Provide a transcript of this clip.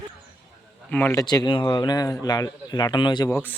মালটা চেকিং হবে না, লাটানো হয়েছে বক্স।